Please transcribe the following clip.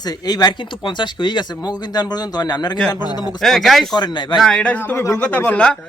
এই ভাই কিন্তু 50 হয়ে গেছে, মগো কিন্তু এখন পর্যন্ত হয় না। আপনারা কিন্তু এখন পর্যন্ত মুখ গাইস করেন নাই ভাই। না, এটা তুমি ভুল কথা বললা।